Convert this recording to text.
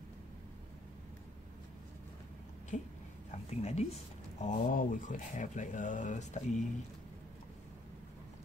Okay, something like this. Or we could have like a slightly.